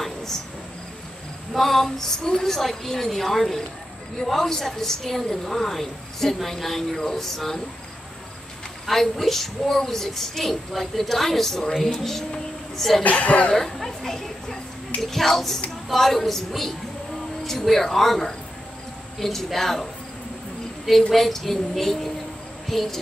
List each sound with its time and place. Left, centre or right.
0.0 s cricket: centre
1.5 s a child's voice: centre
8.8 s a child's voice: centre
13.0 s speech: left
13.6 s a child's voice: centre
21.1 s a child's voice: centre